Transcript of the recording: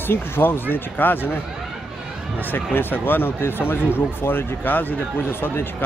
5 jogos dentro de casa, né? Na sequência agora, não tem só mais um jogo fora de casa e depois é só dentro de casa.